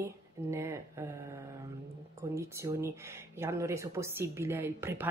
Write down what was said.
Né condizioni che hanno reso possibile il preparamento.